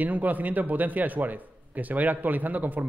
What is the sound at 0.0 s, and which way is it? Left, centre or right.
A man's voice, right.